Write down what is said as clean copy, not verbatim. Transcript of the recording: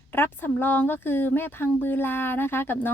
รับสำรองก็คือแม่พังบือลานะคะ กับน้อง